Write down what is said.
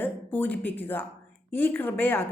പൂരിപ്പിക്കുക. ഈ കൃപയാകട്ടെ.